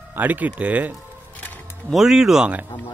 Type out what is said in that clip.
அடுக்கிட்டு மொழியிடுவாங்க.